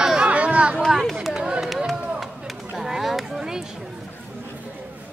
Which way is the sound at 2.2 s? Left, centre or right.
Centre.